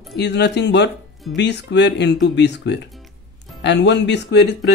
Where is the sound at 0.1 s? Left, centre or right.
Left.